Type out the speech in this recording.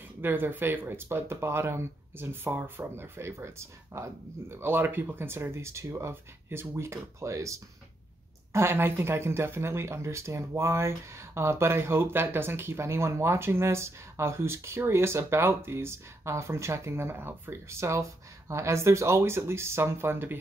They're their favorites, but the bottom isn't far from their favorites. A lot of people consider these two of his weaker plays. And I think I can definitely understand why, but I hope that doesn't keep anyone watching this who's curious about these from checking them out for yourself, as there's always at least some fun to be